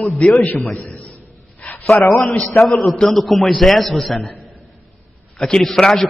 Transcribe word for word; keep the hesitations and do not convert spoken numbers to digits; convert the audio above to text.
O Deus de Moisés. Faraó não estava lutando com Moisés, Rosana. Aquele frágil.